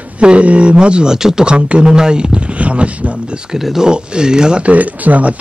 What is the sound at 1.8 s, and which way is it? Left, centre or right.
Speech, right.